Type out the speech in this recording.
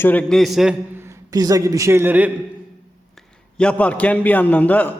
Çörek neyse pizza gibi şeyleri yaparken bir yandan da.